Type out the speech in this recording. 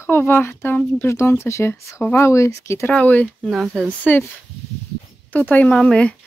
Chowa, tam brzdące się schowały, skitrały na ten syf. Tutaj mamy